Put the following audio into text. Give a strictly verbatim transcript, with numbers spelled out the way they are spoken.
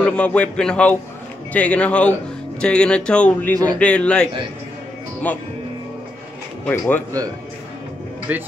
My weapon, hoe. Taking a hoe, taking a toe, leave them dead like. Hey. My... Wait, what? Look. Bitch.